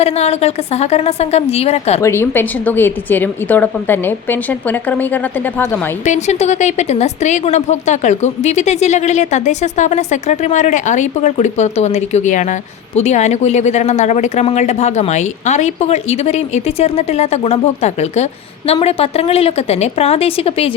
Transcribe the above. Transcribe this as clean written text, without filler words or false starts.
വരുന്ന ആളുകൾക്ക് സഹകരണ സംഘം ജീവനക്കാർ വഴിയും പെൻഷൻ തുക എത്തിച്ചേരും. ഇതോടൊപ്പം തന്നെ പെൻഷൻ പുനഃക്രമീകരണത്തിന്റെ ഭാഗമായി പെൻഷൻ തുക കൈപ്പറ്റുന്ന സ്ത്രീ ഗുണഭോക്താക്കൾക്കും വിവിധ ജില്ലകളിലെ തദ്ദേശ സ്ഥാപന സെക്രട്ടറിമാരുടെ അറിയിപ്പുകൾ കൂടി പുറത്തു വന്നിരിക്കുകയാണ്. പുതിയ ആനുകൂല്യ വിതരണ നടപടിക്രമങ്ങളുടെ ഭാഗമായി അറിയിപ്പുകൾ ഇതുവരെയും എത്തിച്ചേർന്നിട്ടില്ലാത്ത ഗുണഭോക്താക്കൾക്ക് നമ്മുടെ പത്രങ്ങളിലൊക്കെ തന്നെ പ്രാദേശിക പേജ്.